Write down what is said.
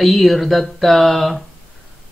Year that.